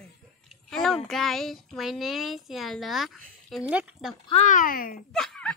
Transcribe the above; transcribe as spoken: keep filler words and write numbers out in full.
Hello guys, my name is Yala, and look the park.